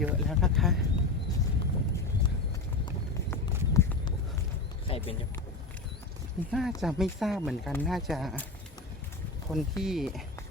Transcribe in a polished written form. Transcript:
เยอะแล้วนะคะ ใครเป็นเจ้าของ น่าจะไม่ทราบเหมือนกัน น่าจะคนที่